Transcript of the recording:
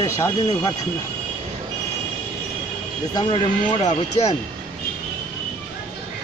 সারাদিন পারতাম না, চামড়াটা মোড়া, বুঝছেন?